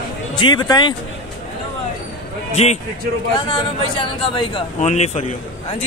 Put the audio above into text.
जी बताएं जी। क्या नाम है भाई चैनल का भाई का? Only for you. हाँ जी।